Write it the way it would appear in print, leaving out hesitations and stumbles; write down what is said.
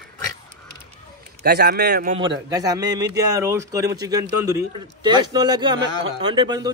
Guys, ଆମେ ମୋ ମୁହଁରେ, ଗାଇସ୍, ଆମେ ଏମିତିଆ ରୋଷ୍ଟ କରିବୁ ଚିକେନ ତନ୍ଦୁରୀ, ଟେଷ୍ଟ ନ ଲାଗିବ ଆମେ 100%।